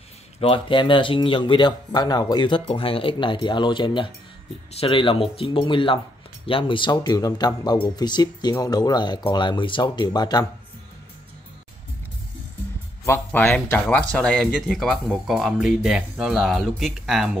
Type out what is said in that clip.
Rồi thì em xin dừng video. Bác nào có yêu thích con 2000X này thì alo cho em nha. Series là 1945, giá 16 triệu 500 bao gồm phí ship, chỉ ngon đủ là còn lại 16 triệu 300. Vâng, và em chào các bác, sau đây em giới thiệu các bác một con âm ly đèn, đó là Lukic A1.